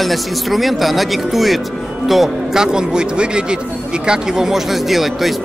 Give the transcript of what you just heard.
Инструмента, она диктует то, как он будет выглядеть и как его можно сделать. То есть.